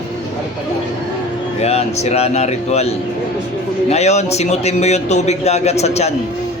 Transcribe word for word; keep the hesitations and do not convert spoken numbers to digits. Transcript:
Yan, sira na ritual. Ngayon, simutin mo yung tubig dagat sa tiyan.